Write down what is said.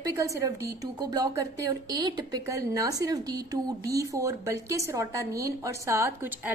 Typical सिर्फ D2 को block करते हैं और एटिपिकल ना सिर्फ D2, D4 बल्कि सेरोटोनिन और साथ कुछ।